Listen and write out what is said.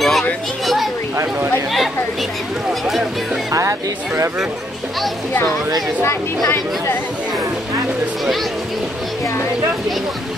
I have no idea. I have these forever, so they're just 99 cents. This way. Yeah.